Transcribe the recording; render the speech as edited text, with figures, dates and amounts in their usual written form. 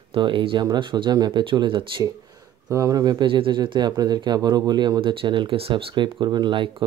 তো এই যে আমরা সোজা ম্যাপে চলে যাচ্ছি। তো আমরা ম্যাপে যেতে যেতে আপনাদেরকে আবারও বলি, আমাদের চ্যানেলকে সাবস্ক্রাইব করবেন, লাইক।